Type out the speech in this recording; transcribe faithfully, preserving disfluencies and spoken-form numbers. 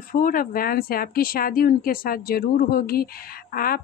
Four of wands है, आपकी शादी उनके साथ ज़रूर होगी। आप।